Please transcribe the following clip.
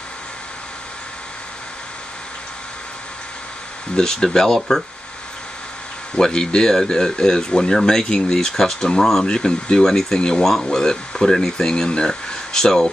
This developer, what he did is, when you're making these custom ROMs, you can do anything you want with it, put anything in there. So